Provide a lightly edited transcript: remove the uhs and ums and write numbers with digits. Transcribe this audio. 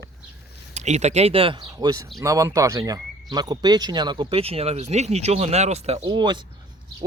І таке йде ось навантаження, накопичення, накопичення, з них нічого не росте. Ось.